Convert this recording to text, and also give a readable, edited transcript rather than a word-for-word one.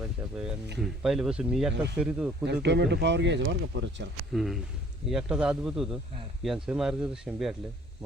आणि पहिल्यापासून मी एकटाच करीत होतो, कुदत होतो. टोमॅटो पावर घ्यायचं बरं का परत. एकटाच अद्भुत होतो. यांचं मार्गदर्शन भेटलं.